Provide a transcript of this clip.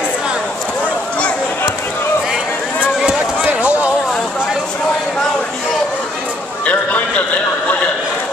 Eric Lincoln, Eric, go ahead.